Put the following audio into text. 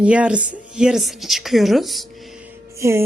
Yarısını çıkıyoruz.